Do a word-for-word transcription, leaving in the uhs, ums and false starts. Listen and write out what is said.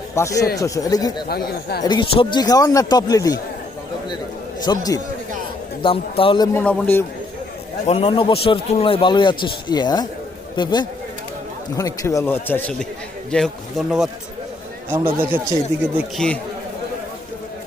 পাঁচশো ছশো। এটা কি এটা কি সবজি খাওয়ান না টপ লেডি? সবজির দাম তাহলে মোটামুটি অন্য অন্য বছরের তুলনায় ভালোই আছে। ইয়ে হ্যাঁ, পেঁপে অনেকটাই ভালো আছে আসলে। যাই হোক, ধন্যবাদ। আমরা দেখাচ্ছি এদিকে দেখি।